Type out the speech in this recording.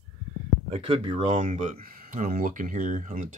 I could be wrong, but I'm looking here on the